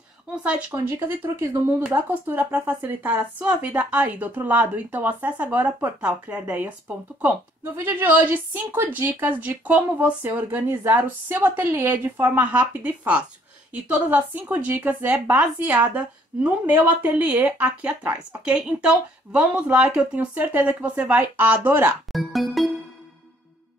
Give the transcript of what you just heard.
Um site com dicas e truques no mundo da costura para facilitar a sua vida aí do outro lado. Então acesse agora portalcriarideias.com. No vídeo de hoje, 5 dicas de como você organizar o seu ateliê de forma rápida e fácil. E todas as 5 dicas é baseada no meu ateliê aqui atrás, ok? Então vamos lá que eu tenho certeza que você vai adorar.